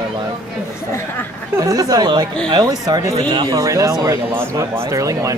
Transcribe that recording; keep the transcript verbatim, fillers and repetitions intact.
I like and stuff. And this is like, like I only started this a few years ago, Right now so like a lot of my wines I don't Sterling Wine.